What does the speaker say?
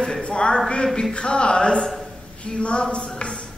For our good, because He loves us.